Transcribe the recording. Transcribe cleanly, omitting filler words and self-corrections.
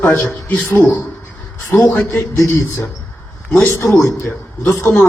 Перше, і слух. Слухайте, дивіться, майструйте, вдосконалюйте.